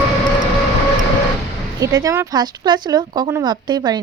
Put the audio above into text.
এটা যে আমার ফার্স্ট ক্লাস ছিল কখনো ভাবতেই পারিনি।